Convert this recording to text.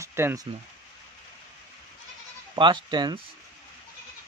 Tense में, past tense.